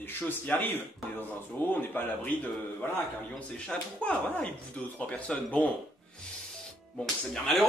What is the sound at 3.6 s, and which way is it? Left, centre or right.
Speech, centre.